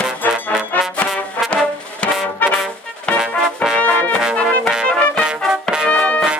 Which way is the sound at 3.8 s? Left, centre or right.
Left.